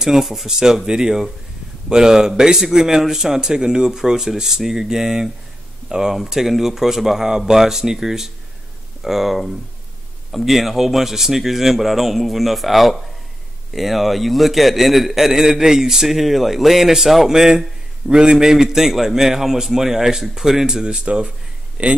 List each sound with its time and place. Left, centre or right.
0.0 s a man's voice: centre; by 21.9 s right